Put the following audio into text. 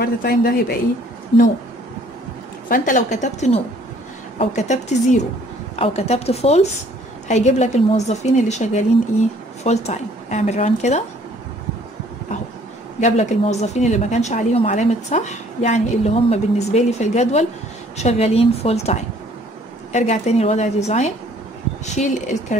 Part time ده هيبقى إيه؟ No. فانت لو كتبت no أو كتبت zero أو كتبت false هيجيب لك الموظفين اللي شغالين إيه؟ Full time. اعمل run كده اهو، جاب لك الموظفين اللي ما كانش عليهم علامة صح، يعني اللي هم بالنسبة لي في الجدول شغالين full time. ارجع تاني لوضع design، شيل.